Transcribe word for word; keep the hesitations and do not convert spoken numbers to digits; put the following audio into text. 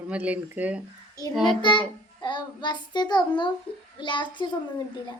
ഓർമ്മയില്ല എനിക്ക്. ഇന്നത്തെ ഫസ്റ്റ് തന്നു, ലാസ്റ്റ് തന്നു കിട്ടിയില്ല.